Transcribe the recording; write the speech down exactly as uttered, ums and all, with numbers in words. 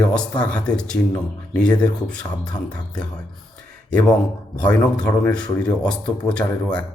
অস্ত্রাঘাতের চিহ্ন, নিজেদের খুব সাবধান থাকতে হয় এবং ভয়ানক ধরনের শরীরে অস্ত্রোপচারেরও এক।